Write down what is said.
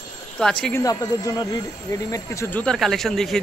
তো আজকে কিন্তু আপনাদের জন্য রেডিমেড কিছু জুতার কালেকশন দেখিয়ে।